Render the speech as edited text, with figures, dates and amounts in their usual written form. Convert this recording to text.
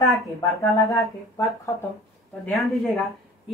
के बड़का लगा के, बात खत्म। तो ध्यान दीजिएगा।